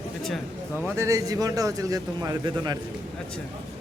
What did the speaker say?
আচ্ছা। তো আমাদের এই জীবনটা হচ্ছে গিয়ে তোমার বেদনার জীবন। আচ্ছা।